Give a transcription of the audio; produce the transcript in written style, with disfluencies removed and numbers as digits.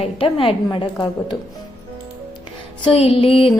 Item add ಮಾಡೋಕ್ಕಾಗೋದು. So ಇಲ್ಲಿ.